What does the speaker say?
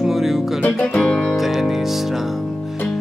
Morilka, lepoteni sram.